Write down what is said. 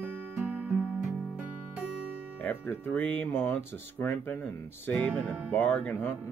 After 3 months of scrimping and saving and bargain hunting,